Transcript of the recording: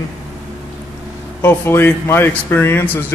Hopefully my experience is